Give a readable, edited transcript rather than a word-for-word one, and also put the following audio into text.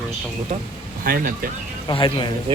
होता. आहे ना त्या. आहेत माझ्याकडे.